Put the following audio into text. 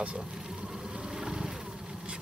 Alltså.